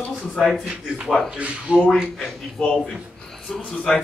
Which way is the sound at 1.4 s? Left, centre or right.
Right.